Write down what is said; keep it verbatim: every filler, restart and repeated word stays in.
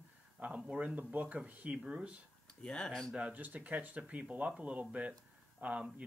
Um, we're in the book of Hebrews. Yes. And uh, just to catch the people up a little bit, um, you